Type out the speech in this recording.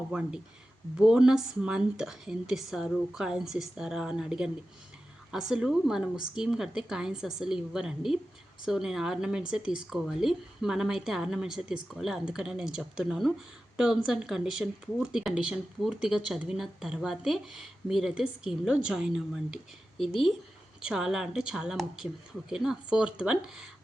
అవ్వండి. Bonus month ఎంత ఇస్తారు, కాయిన్స్ ఇస్తారా అని అడగండి. అసలు మనము స్కీమ్ కడితే కాయిన్స్ అసలు ఇవ్వరండి. సో నేను ఆర్నమెంట్సే తీసుకోవాలి, మనమైతే ఆర్నమెంట్సే తీసుకోవాలి. అందుకనే నేను చెప్తున్నాను, terms and condition పూర్తిగా చదివిన తర్వాతే మీరైతే స్కీమ్లో జాయిన్ అవ్వండి. ఇది చాలా అంటే చాలా ముఖ్యం, ఓకేనా? Fourth one.